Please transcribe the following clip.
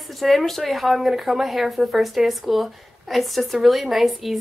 So today I'm going to show you how I'm going to curl my hair for the first day of school. It's just a really nice, easy